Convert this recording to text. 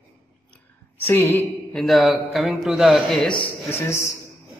See, in the coming to the case, this is